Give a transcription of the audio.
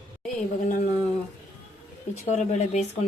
ಇವಾಗ ನಾನು ಹಿಚ್ಕೋರೆ ಬೇಳೆ ಬೇಯಿಸ್ಕೊಂಡು.